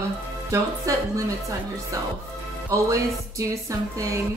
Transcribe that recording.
Don't set limits on yourself. Always do something.